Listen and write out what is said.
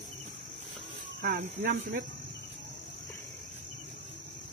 Khan ñăm čơmĭt.